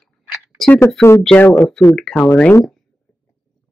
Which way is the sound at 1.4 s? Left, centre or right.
Left.